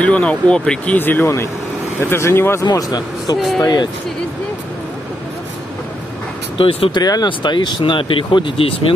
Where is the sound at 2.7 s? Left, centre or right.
Left.